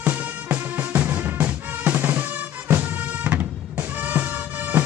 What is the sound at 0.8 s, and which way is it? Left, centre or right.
Music, right.